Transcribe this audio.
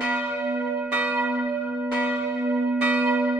(no speech)